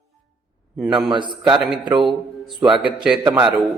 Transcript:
નમસ્કાર મિત્રો, સ્વાગત છે તમારું.